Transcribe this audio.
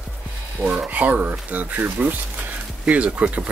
or harder than a PureBoost. Here's a quick comparison.